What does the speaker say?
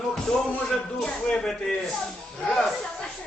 Ну, хто може дух вибити? Раз.